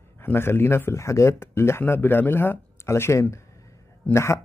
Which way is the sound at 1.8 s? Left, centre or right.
Left.